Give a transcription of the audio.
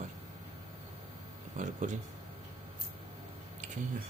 বার করি, ঠিক আছে।